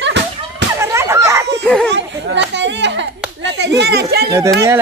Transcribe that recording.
La tenía la Cheli. La tenía.